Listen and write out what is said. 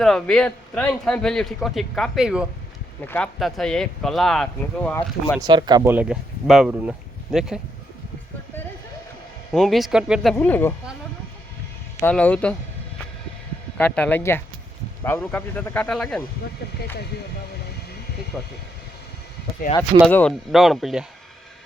બે ત્રણ થાંભેલી ઠીકો ઠીક કાપી ગયો ને કાપતા થઈ એક કલાક ને જો હાથમાં સરકા બોલે ગયા બાવરું ને દેખે. હું બિસ્કટ પહેરતા ભૂલે ગયો. હાલો, હું તો કાંટા લાગ્યા. બાવરું કાપી તો કાંટા લાગે ને. ઠીકો ઠીક. પછી હાથમાં જો ડણ પડ્યા.